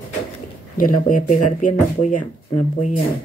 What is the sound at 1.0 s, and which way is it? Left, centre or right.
Speech, left.